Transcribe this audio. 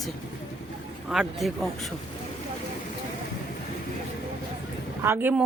অর্ধেক অংশ। আগে।